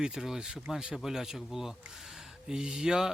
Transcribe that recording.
Вітрились, щоб менше болячок було. Я